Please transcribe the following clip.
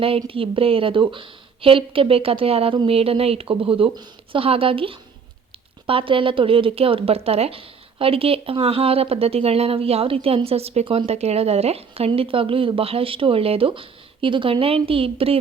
ಹೆಂಡತಿ ಇಬ್ಬರೇ ಇರೋದು, ಹೆಲ್ಪ್ಗೆ ಬೇಕಾದರೆ ಯಾರಾದ್ರು ಮೇಡನ್ನು ಇಟ್ಕೋಬಹುದು. ಸೊ ಹಾಗಾಗಿ ಪಾತ್ರೆ ಎಲ್ಲ ತೊಳೆಯೋದಕ್ಕೆ ಅವ್ರು ಬರ್ತಾರೆ. ಅಡುಗೆ ಆಹಾರ ಪದ್ಧತಿಗಳನ್ನ ನಾವು ಯಾವ ರೀತಿ ಅನುಸರಿಸ್ಬೇಕು ಅಂತ ಕೇಳೋದಾದರೆ, ಖಂಡಿತವಾಗ್ಲೂ ಇದು ಬಹಳಷ್ಟು ಒಳ್ಳೆಯದು. ಇದು ಗಂಡ ಹೆಂಡತಿ ಇಬ್ಬರು.